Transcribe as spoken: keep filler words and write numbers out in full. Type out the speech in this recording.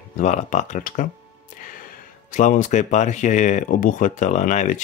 Zvala Pakračka. Slavonska eparhija je obuhvatala najveći